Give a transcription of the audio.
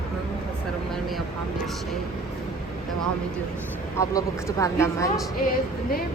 Tasarımlarını yapan bir şey. Devam ediyoruz. Abla bıktı benden bence. Is the name.